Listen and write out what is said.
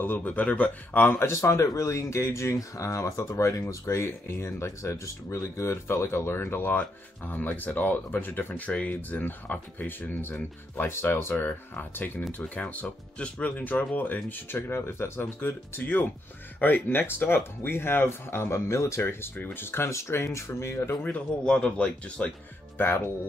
A little bit better, but I just found it really engaging. I thought the writing was great, and like I said, just really good. Felt like I learned a lot. Like I said, a bunch of different trades and occupations and lifestyles are taken into account, so just really enjoyable, and you should check it out if that sounds good to you. All right, next up we have a military history, which is kind of strange for me. I don't read a whole lot of like just like battle.